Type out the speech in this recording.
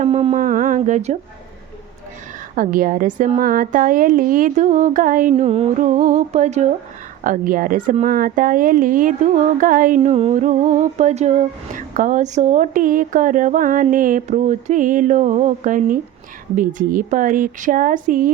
માંગજો. અગિયારસ માતાએ લીધું ગાયનું રૂપ જો, અગિયારસ માતાએ લીધું ગાયનું રૂપ જો. કસોટી કરવાને પૃથ્વી લોકની બીજી પરીક્ષા.